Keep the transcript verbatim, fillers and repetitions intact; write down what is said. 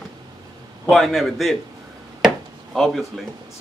Well, I never did, obviously.